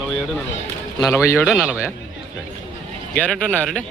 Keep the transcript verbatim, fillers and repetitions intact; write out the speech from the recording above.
నలభై ఏడు నలభై. గ్యారెంటీ ఉన్నారండి.